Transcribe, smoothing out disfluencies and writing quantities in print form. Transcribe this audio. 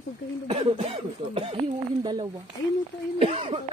Pagkahinog. Ay, oo, yung dalawa. Ayun ito, ayun ito.